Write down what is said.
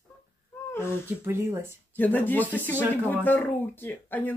Я утеплилась. Я надеюсь, что сегодня будет на руки, а не